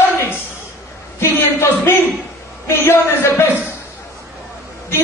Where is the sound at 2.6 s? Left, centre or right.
Left.